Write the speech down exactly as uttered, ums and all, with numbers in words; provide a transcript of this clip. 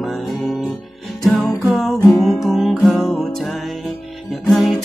ไหม เจ้าก็หูคงเข้าใจ อยากให้